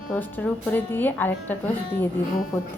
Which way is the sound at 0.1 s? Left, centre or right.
Centre.